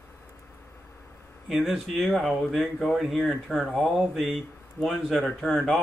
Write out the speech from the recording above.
In this view, I will then go in here and turn all the ones that are turned off.